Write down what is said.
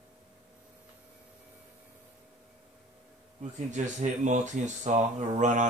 We can just hit multi-install or run on.